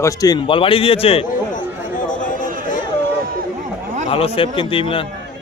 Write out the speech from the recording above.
Augustine বল বাড়িয়ে দিয়েছে, ভালো সেভ কিন্তু ইমরান।